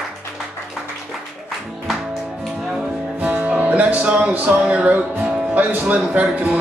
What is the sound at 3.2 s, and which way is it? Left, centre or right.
Music, right.